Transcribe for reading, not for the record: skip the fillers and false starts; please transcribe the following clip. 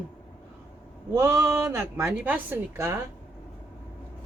워낙 많이 봤으니까.